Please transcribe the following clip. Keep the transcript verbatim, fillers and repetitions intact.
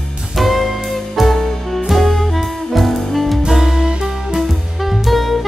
(no speech)